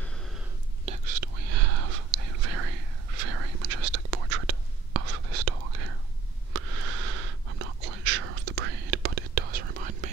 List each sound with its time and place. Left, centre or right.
0.8 s whispering: right
6.5 s whispering: right